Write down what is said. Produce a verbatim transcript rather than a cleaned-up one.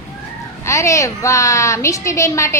અરે વાહ, મિષ્ટીબેન માટે.